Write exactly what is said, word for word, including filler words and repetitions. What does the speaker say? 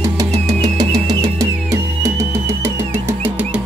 (no speech)